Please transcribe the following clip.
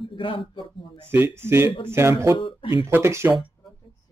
Grand porte-monnaie. C'est une protection.